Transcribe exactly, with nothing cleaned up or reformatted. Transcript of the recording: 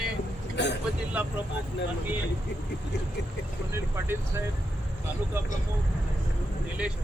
उपजिल्हा प्रमुख माननीय सुनील पाटील साहेब, तालुका प्रमुख निलेश.